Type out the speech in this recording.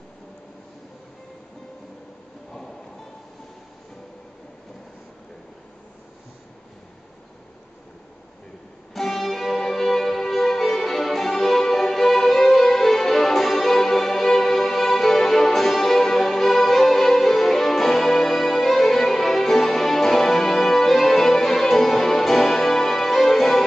(no speech)